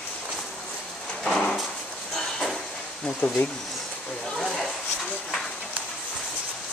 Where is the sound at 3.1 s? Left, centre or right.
Left.